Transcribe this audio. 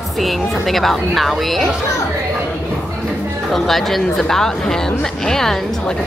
Seeing something about Maui, the legends about him, and look at